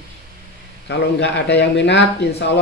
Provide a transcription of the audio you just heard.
Kalau nggak ada yang minat, insya Allah.